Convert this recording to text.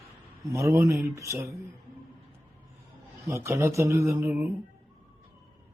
మరవని help sir ఇది. నా కన్న తల్లిదండ్రులు.